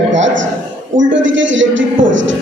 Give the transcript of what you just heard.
গাছ, উল্টো দিকে ইলেকট্রিক পোস্ট।